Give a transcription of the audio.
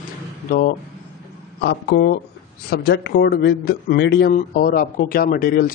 तो आपको subject code with medium और आपको क्या मटेरियल।